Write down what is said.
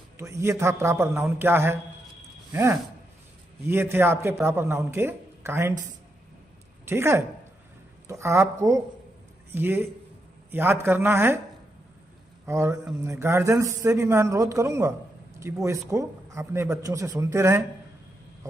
तो ये था प्रॉपर नाउन क्या है, हैं? ये थे आपके प्रॉपर नाउन के काइंड्स। ठीक है, तो आपको ये याद करना है और गार्जियंस से भी मैं अनुरोध करूंगा कि वो इसको अपने बच्चों से सुनते रहें।